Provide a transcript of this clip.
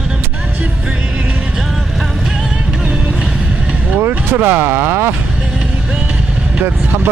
울트라. 근데 한번.